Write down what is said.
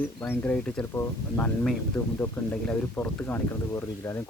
ഭയങ്കരമായിട്ട് ചിലപ്പോൾ നന്മയും ഇതും ഇതൊക്കെ ഉണ്ടെങ്കിൽ അവർ പുറത്ത് കാണിക്കുന്നത് വേറെ രീതിയിൽ, അല്ലെങ്കിൽ.